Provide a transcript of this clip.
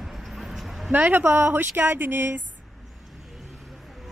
Merhaba, hoş geldiniz.